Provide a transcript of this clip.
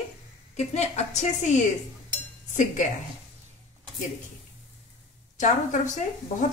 कितने अच्छे से ये सिक गया है। ये देखिए, चारों तरफ से बहुत।